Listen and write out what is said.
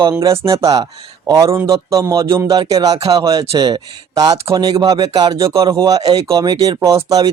কংগ্রেস নেতা অরুণ দত্ত মজুমদারকে রাখা হয়েছে। তাৎক্ষণিকভাবে কার্যকর হওয়া এই কমিটির প্রস্তাবিত।